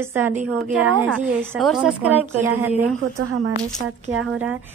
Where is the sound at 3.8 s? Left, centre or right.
Right.